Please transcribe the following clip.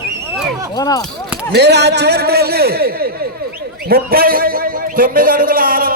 మీరు ఆ చివరికి వెళ్ళి 39 అడుగుల 6.